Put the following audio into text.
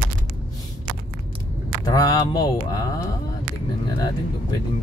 Tramo. Ah, tignan nga natin kung pwedeng.